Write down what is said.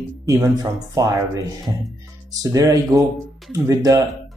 even from far away. So there I go with the